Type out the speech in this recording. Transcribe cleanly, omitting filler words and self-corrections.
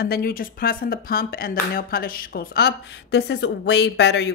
And then you just press on the pump and the nail polish goes up. This is way better, you